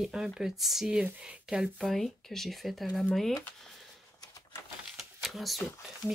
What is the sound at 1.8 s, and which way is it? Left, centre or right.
Speech, centre.